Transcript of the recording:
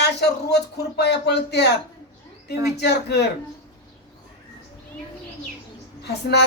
अशा रोज खुरपाया पळत्यात, ते विचार कर. हसणार.